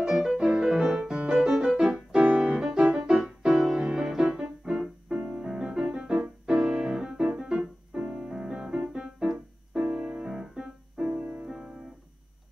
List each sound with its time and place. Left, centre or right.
0.0 s music: centre
6.4 s piano: centre
9.3 s keyboard: centre
11.4 s music: centre